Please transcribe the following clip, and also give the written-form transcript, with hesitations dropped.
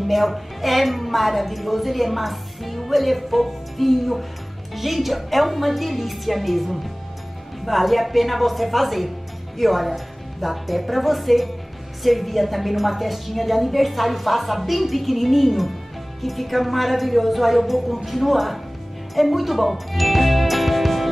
Mel é maravilhoso, ele é macio, ele é fofinho. Gente, é uma delícia mesmo. Vale a pena você fazer. E olha, dá até pra você servir também numa festinha de aniversário. Faça bem pequenininho, que fica maravilhoso. Aí eu vou continuar. É muito bom.